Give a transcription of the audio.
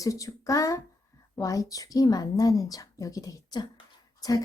X축과 Y축이 만나는 점 여기 되겠죠? 자,